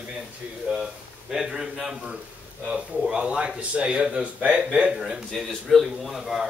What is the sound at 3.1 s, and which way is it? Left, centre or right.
A man's voice, right.